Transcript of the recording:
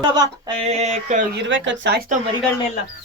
ಇರ್ಬೇಕದ್ ಸಾಯಿಸ್ತಾವ ಮರಿಗಳನ್ನೆಲ್ಲ.